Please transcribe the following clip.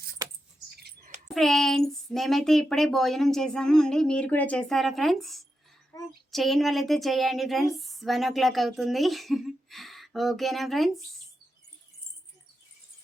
Friends, మేమైతే ఇప్పుడే భోజనం చేసాము అండి. మీరు కూడా చేస్తారా ఫ్రెండ్స్? చేయని వాళ్ళైతే చేయండి ఫ్రెండ్స్. 1 o'clock అవుతుంది. ఓకేనా ఫ్రెండ్స్?